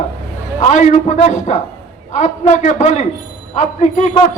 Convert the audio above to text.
আইন উপদেষ্টা, আপনাকে বলি, আপনি কি করছেন?